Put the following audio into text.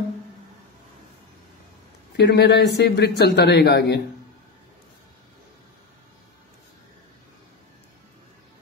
फिर मेरा ऐसे ही ब्रिक चलता रहेगा आगे।